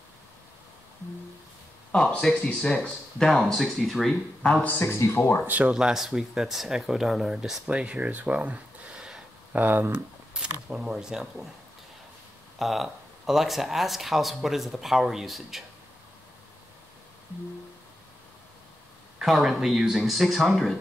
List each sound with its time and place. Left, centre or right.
1.9 s speech: centre
4.6 s speech: left
5.7 s speech: centre
9.6 s speech: right
10.4 s speech: centre
12.5 s speech: centre
19.1 s speech: centre